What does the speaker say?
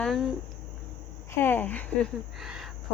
งแพ